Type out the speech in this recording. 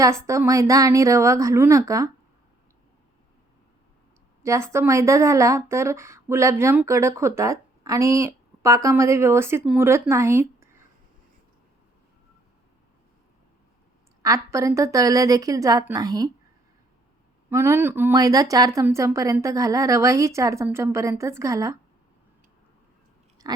जास्त मैदा आणि रवा घालू नका. जास्त मैदा झाला तर गुलाबजाम कडक होतात आणि पाकामध्ये व्यवस्थित मुरत नाहीत, आतपर्यंत तळल्या देखील जात नाही. म्हणून मैदा 4 चमच्यांपर्यंत घाला, रवाही 4 चमच्यांपर्यंतच घाला.